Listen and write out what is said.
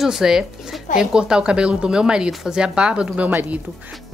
José. Tenho que cortar o cabelo do meu marido, fazer a barba do meu marido.